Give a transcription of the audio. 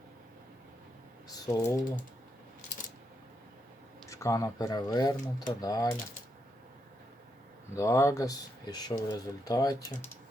Соло. Аркана перевернута, далі. Дагас. І що в результаті?